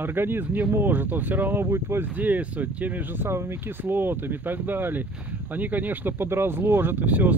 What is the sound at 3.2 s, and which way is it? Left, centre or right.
Speech, right.